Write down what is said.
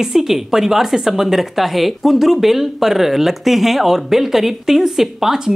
के परिवार से संबंध रखता है। कुंदरू बेल पर लगते हैं और बेल करीब 3 से 5